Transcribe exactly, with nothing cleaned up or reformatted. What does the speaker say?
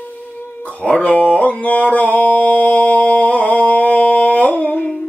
からがら。